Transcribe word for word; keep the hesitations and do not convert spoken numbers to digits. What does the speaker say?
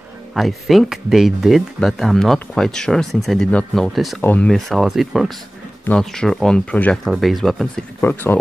I think they did, but I'm not quite sure since I did not notice. On missiles it works. Not sure on projectile-based weapons if it works, or